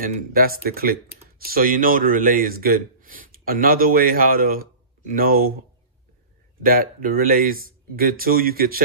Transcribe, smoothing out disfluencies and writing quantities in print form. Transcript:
And that's the click. So you know the relay is good. Another way how to know that the relay is good too, you could check.